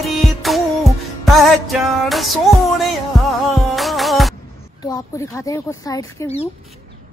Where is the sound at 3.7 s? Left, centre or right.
Centre.